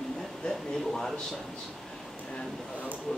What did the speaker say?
And that made a lot of sense and was